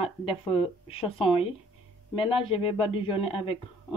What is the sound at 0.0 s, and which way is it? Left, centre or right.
Speech, centre.